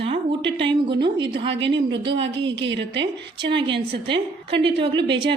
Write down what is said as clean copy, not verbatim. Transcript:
ಊಟದ ಟೈಮ್ಗೂ ಇದು ಹಾಗೇನೆ ಮೃದುವಾಗಿ ಹೀಗೆ ಇರುತ್ತೆ, ಚೆನ್ನಾಗಿ ಅನಿಸುತ್ತೆ. ಖಂಡಿತವಾಗ್ಲೂ ಬೇಜಾರು.